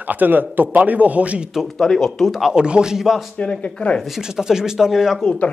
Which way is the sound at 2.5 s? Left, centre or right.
Centre.